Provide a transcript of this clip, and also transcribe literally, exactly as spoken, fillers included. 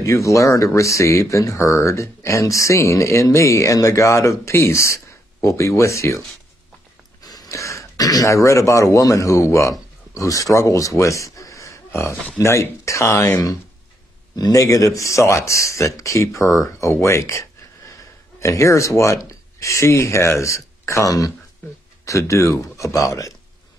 You've learned and received and heard and seen in me, and the God of peace will be with you. I read about a woman who, uh, who struggles with uh, nighttime negative thoughts that keep her awake. And here's what she has come to do about it.